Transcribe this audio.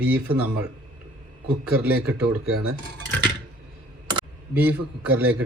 Beef നമ്മൾ കുക്കറിലേക്ക് ഇട്ട് കൊടുക്കുകയാണ്. ബീഫ് കുക്കറിലേക്ക്.